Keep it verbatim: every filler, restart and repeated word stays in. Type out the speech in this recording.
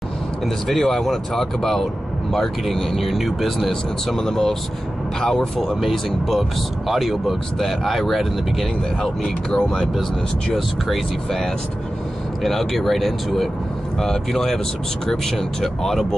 In this video, I want to talk about marketing in your new business and some of the most powerful, amazing books, audiobooks that I read in the beginning that helped me grow my business just crazy fast. And I'll get right into it. Uh, if you don't have a subscription to Audible,